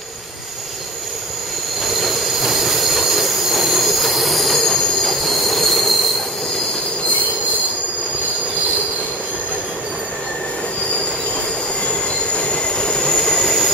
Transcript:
(no speech)